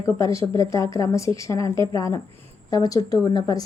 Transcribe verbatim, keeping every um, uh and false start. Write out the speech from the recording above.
పరిశుభ్రత, క్రమశిక్షణ అంటే ప్రాణం. తమ చుట్టూ ఉన్న పరిస.